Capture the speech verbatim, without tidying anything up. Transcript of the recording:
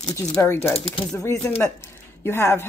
which is very good because the reason that you have